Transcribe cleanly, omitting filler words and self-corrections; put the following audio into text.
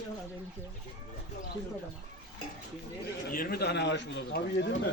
20 tane ağaç bulabildim. Abi yedin mi?